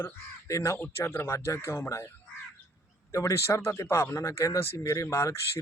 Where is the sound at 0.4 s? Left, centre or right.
Left.